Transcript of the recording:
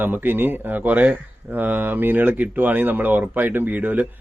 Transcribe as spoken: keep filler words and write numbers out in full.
നമുക്കിനി കുറേ മീനുകൾ കിട്ടുവാണെങ്കിൽ നമ്മൾ ഉറപ്പായിട്ടും വീഡിയോയിൽ.